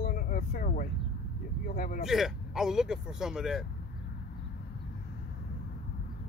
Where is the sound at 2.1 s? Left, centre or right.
Centre.